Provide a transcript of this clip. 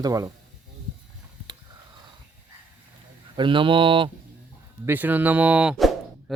বলো। নমো বিষ্ণু নমো।